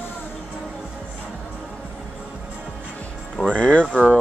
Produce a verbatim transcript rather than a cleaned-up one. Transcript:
We're here, girl.